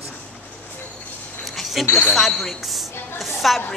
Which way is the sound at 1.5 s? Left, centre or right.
Centre.